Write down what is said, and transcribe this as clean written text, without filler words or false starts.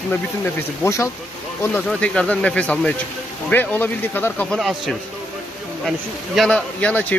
Bütün nefesi boşalt. Ondan sonra tekrardan nefes almaya çık. Ve olabildiği kadar kafanı az çevir. Yani şu yana yana çevir.